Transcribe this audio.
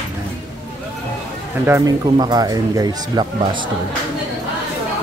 Ayan. Ang daming kumakain, guys, Blockbuster.